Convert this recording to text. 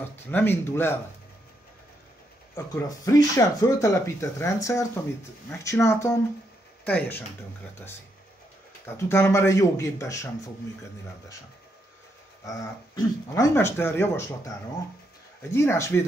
Nem indul el, akkor a frissen föltelepített rendszert, amit megcsináltam, teljesen tönkre teszi. Tehát utána már egy jó gépben sem fog működni rendesen. A nagymester javaslatára egy írásvédelmi